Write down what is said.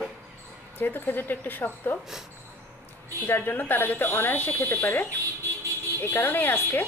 যেহেতু খেজুরটা একটু শক্ত, যার জন্য তারা যাতে অনায়াসে খেতে পারে, এ কারণেই আজকে।